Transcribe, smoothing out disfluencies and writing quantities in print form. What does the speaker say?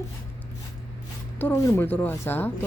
또롱이를 물도록 하자.